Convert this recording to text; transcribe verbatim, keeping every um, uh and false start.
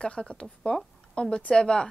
ככה כתוב פה, או בצבע.